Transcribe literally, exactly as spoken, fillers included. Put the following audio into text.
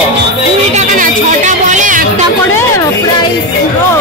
কুড়ি টাকা না, ছটা বলে একটা করে প্রাইস।